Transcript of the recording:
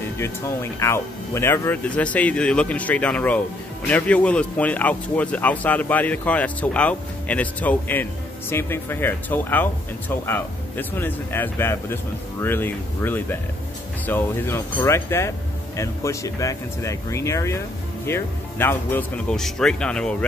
You're toeing out. Whenever, let's say you're looking straight down the road. Whenever your wheel is pointed out towards the outside of the body of the car, that's toe out and it's toe in. Same thing for here, toe out and toe out. This one isn't as bad, but this one's really, really bad. So he's gonna correct that and push it back into that green area here. Now the wheel's gonna go straight down the road.